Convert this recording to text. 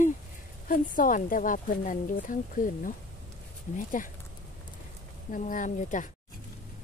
เพิ่นซ่อนแต่ว่าเพิ่นนั่นอยู่ทางพื้นเนาะ เห็นไหมจ้ะ งามๆ อยู่จ้ะ